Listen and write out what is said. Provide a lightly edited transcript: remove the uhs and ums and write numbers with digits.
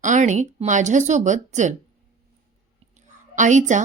आणि माझ्यासोबत चल. आईचा.